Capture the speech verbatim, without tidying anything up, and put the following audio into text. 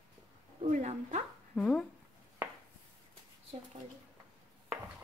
Och lampa. Mm. Så jag.